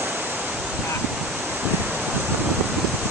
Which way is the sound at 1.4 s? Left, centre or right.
Right.